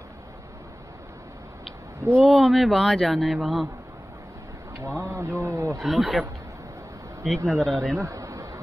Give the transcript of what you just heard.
वो हमें वहाँ जाना है, वहाँ। वहाँ जो snow cap peak नज़र आ रहे हैं ना।